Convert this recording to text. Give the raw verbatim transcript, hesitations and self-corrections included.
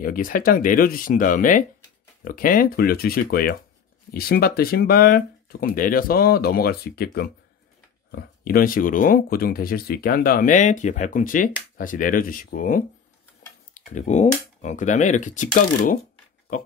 여기 살짝 내려주신 다음에 이렇게 돌려주실 거예요. 이 신밧드 신발 조금 내려서 넘어갈 수 있게끔 이런 식으로 고정되실 수 있게 한 다음에 뒤에 발꿈치 다시 내려주시고, 그리고 그 다음에 이렇게 직각으로.